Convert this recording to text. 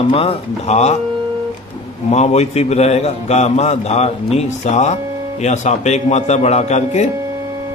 म धा, मा वही तीव्र रहेगा, गा मा धा नी सा, या सा पे एक मात्रा बढ़ा करके।